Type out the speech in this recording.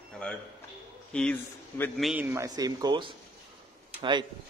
Hello. He's with me in my same course. Right.